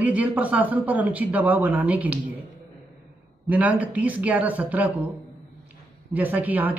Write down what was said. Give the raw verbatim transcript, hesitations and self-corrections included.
ये जेल प्रशासन पर अनुचित दबाव बनाने के लिए दिनांक तीस ग्यारह सत्रह को, जैसा कि यहाँ।